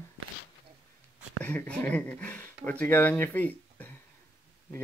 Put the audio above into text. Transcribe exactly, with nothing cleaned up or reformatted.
What you got on your feet?